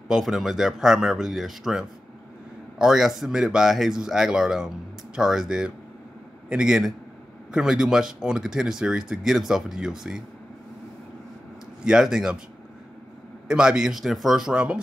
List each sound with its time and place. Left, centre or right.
0.1 s speech: centre
11.8 s speech: centre
13.5 s speech: centre